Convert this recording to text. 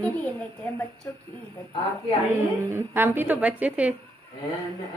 के लिए लेते हैं, बच्चों की ईद। हम भी तो बच्चे थे।